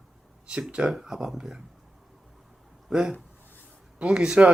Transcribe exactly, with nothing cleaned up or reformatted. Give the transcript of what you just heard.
십 절 하반부에. 왜? 북이스라엘.